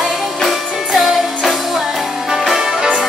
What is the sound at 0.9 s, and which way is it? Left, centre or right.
Music, centre.